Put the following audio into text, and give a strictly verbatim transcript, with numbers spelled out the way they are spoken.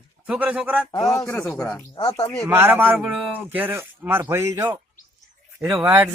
છોકરા છોકરા. છોકરા છોકરા. હા, તમે મારા મારો પેલો ઘેર માર ભાઈ જો એનો વાઈટ.